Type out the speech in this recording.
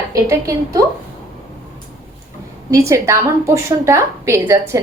এটা কিন্তু নিচের দামান পোর্শনটা পেয়ে যাচ্ছেন।